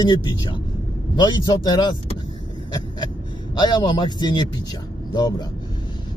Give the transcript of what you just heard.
Nie picia. No i co teraz? A ja mam akcję nie picia. Dobra.